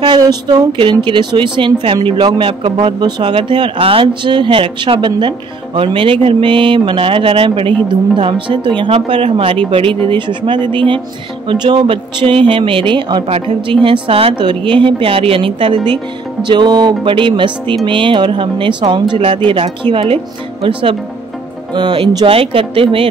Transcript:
हाय दोस्तों, किरण की रसोई से and family blog में आपका बहुत बहुत स्वागत है। और आज है रक्षाबंधन और मेरे घर में मनाया जा रहा है बड़े ही धूमधाम से। तो यहाँ पर हमारी बड़ी दीदी सुषमा दीदी हैं और जो बच्चे हैं मेरे और पाठक जी हैं साथ, और ये हैं प्यारी अनीता दीदी जो बड़ी मस्ती में, और हमने सॉन्ग चला दिए राखी वाले और सब इंजॉय करते हुए।